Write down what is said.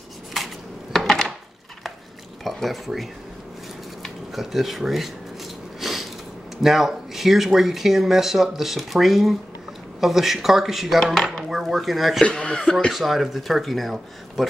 Pop that free. Cut this free. Now, here's where you can mess up the supreme of the carcass. You got to remember we're working actually on the front side of the turkey now, but